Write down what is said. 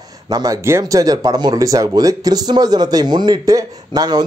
நம்ம game changer படமும் release ஆகும் போது கிறிஸ்துமஸ் தினத்தை முன்னிட்டு நாங்கள் வந்து.